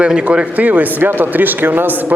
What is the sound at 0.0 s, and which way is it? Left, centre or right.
Speech, centre.